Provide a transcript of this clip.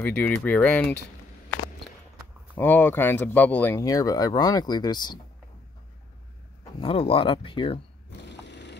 Heavy duty rear end. All kinds of bubbling here, but ironically there's not a lot up here.